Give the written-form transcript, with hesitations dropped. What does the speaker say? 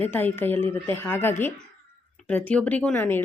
ತಾಯಿ ಕೈಯಲ್ಲಿರುತ್ತೆ. ಹಾಗಾಗಿ ಪ್ರತಿಯೊಬ್ಬರಿಗೂ ನಾನು.